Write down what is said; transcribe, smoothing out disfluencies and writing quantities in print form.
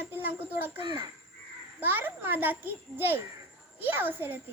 നമുക്ക് തുടക്കമിടാം. ഭാരത് മാതാ കി ജയ്. ഈ അവസരത്തിൽ.